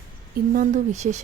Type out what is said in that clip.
ಇನ್ನೊಂದು ವಿಶೇಷ.